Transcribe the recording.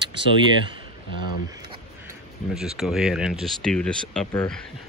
So yeah, I'm gonna just go ahead and just do this upper